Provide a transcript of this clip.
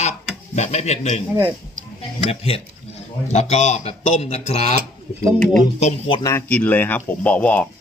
แบบไม่เผ็ดหนึ่ง แบบ แบบเผ็ด แล้วก็แบบต้มนะครับโอ้โหต้มโคตรน่ากินเลยครับผมบอก